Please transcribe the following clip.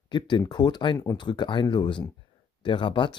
Gib den Code ein und drücke Einlösen. Der Rabatt